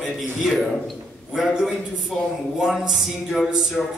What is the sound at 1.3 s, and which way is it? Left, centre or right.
A man's voice, centre.